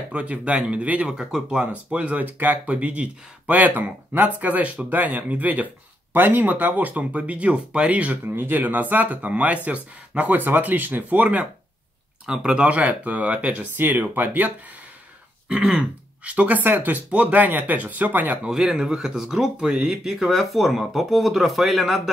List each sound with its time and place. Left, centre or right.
0.1 s speech: right
1.6 s speech: right
2.2 s speech: right
12.3 s speech: centre
12.6 s speech: right
13.7 s speech: right
15.4 s speech: right
17.1 s speech: right
18.4 s speech: centre
19.5 s speech: centre
20.1 s speech: centre